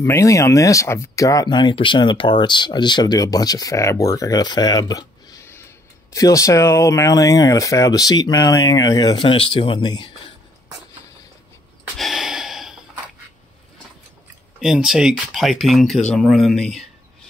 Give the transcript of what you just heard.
Mainly on this, I've got 90% of the parts. I just got to do a bunch of fab work. I got to fab fuel cell mounting. I got to fab the seat mounting. I got to finish doing the intake piping because I'm running the